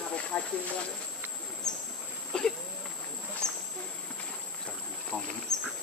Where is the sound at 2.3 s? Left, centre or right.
Centre.